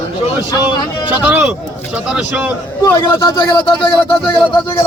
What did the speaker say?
1600, 17, 1700। গেল, তাজা গেল, তাজা গেল, তাজা গেল, তাজা গেল।